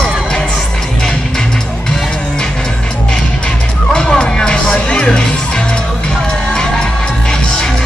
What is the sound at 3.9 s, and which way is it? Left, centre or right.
Music, left.